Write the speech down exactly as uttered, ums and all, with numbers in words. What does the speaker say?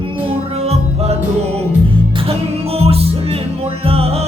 물어봐도 간 곳을 몰라.